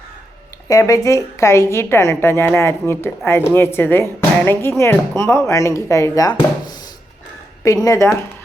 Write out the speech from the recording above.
Cabbage കഴുകിയിട്ടാണ് കേട്ടോ ഞാൻ അരിഞ്ഞ് വെച്ചത്. വേണമെങ്കിൽ ഇനി എടുക്കുമ്പോൾ വേണമെങ്കിൽ കഴുകാം. പിന്നെ ഇതാ.